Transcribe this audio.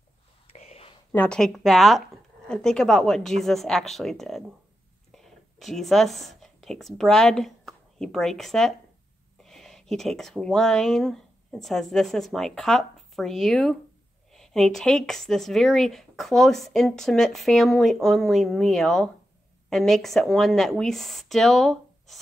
Now take that and think about what Jesus actually did. Jesus takes bread, he breaks it. He takes wine and says, "This is my cup for you." And he takes this very close, intimate, family-only meal and makes it one that we still